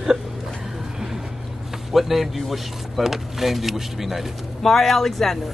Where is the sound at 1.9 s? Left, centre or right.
Centre.